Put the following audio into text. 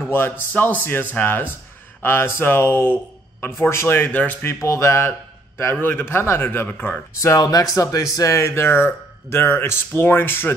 What Celsius has. So unfortunately, there's people that really depend on their debit card. So next up, they say they're exploring